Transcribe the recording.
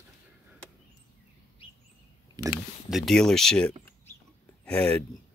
The dealership had